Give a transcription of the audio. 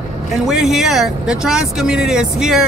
And we're here. The trans community is here.